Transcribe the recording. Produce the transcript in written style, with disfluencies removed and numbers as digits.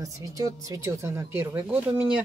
Цветет, цветет она первый год у меня.